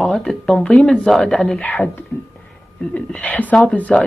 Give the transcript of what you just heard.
التنظيم الزائد عن الحد، الحساب الزائد.